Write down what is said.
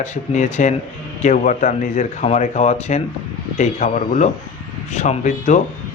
নিয়েছেন, কেউ বা তার নিজের খামারে খাওয়াচ্ছেন। এই খাবারগুলো সমৃদ্ধ।